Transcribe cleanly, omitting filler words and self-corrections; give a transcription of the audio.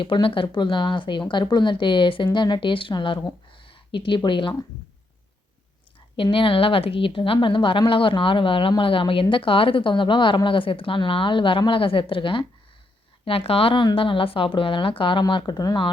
எப்பொழுதுமே கருப்பு உளுந்தில் தாங்க செய்வோம். கருப்பு உளுந்தில் செஞ்சால் இன்னும் டேஸ்ட் நல்லாயிருக்கும் இட்லி பொடியெல்லாம். எண்ணெயை நல்லா வதக்கிக்கிட்டு இருக்கேன். அப்புறம் வந்து வரமிளகா ஒரு 4 வரமிளகா, நம்ம எந்த காரத்துக்கு தகுந்தாப்புல வரமிளகா சேர்த்துக்கலாம். நான் 4 வரமிளகா சேர்த்துருக்கேன். நான் காரம் இருந்தால் நல்லா சாப்பிடுவேன், அதனால் காரமாக இருக்கட்டும்னு.